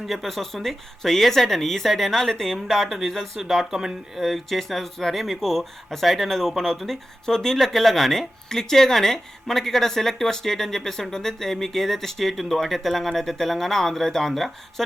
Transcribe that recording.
అని చెప్పేసి వస్తుంది. సో ఏ సైట్ అని, ఈ సైట్ అయినా లేకపోతే m.results.com అని చేసినా సరే మీకు ఆ సైట్ అనేది ఓపెన్ అవుతుంది. సో దీంట్లోకి వెళ్ళగానే క్లిక్ చేయగానే మనకి ఇక్కడ select your state అని చెప్పేసి ఉంటుంది. మీకు ఏదైతే స్టేట్ ఉందో, అంటే తెలంగాణ అయితే తెలంగాణ, ఆంధ్ర అయితే ఆంధ్ర. సో